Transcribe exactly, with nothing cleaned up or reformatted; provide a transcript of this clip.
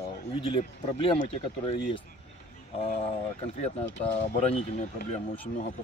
Увидели проблемы, те, которые есть. А, конкретно это оборонительные проблемы. Очень много.